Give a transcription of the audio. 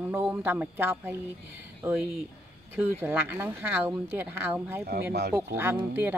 នោមតែមកចប់ហើយអើយឈឺសន្លាក់ហ្នឹងហើមទៀតហើមហើយមានពុកឆ្អឹងទៀត។